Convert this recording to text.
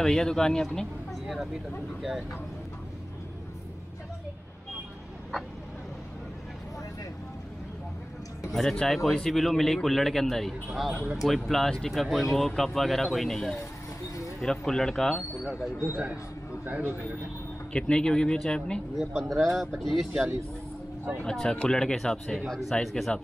भैया दुकान है अपनी? ये रवि तंदूरी चाय। अच्छा, चाय कोई सी भी लो मिलेगी कुल्हड़ के अंदर ही। हाँ, कोई प्लास्टिक का कोई वो कप वगैरह कोई नहीं है, सिर्फ कुल्हड़ का। कुल्हड़ का ही। कितने की होगी भैया चाय अपनी? ये 15, 25, 40। अच्छा, कुल्हड़ के हिसाब से, साइज़ के हिसाब।